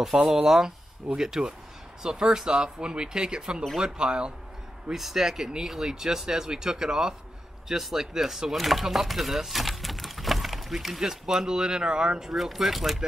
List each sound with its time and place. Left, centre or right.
0.1 s speech: centre
4.9 s speech: centre
12.2 s speech: centre